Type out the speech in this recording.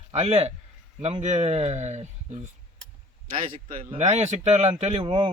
ಅಲ್ಲೇ ನಮಗೆ ನ್ಯಾಯ ಸಿಗ್ತಾ ಇಲ್ಲ. ನ್ಯಾಯ ಸಿಗ್ತಾ ಇಲ್ಲ ಅಂತೇಳಿ.